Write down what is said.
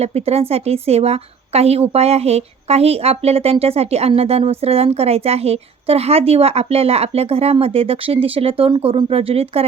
पितरांसाठी सेवा काही उपाय आहे, काही आपल्याला त्यांच्यासाठी अन्नदान वस्त्रदान करायचं आहे, तर हा दिवा आपल्याला आपल्या घरामध्ये दक्षिण दिशेला तोंड करून प्रज्वलित करायचा.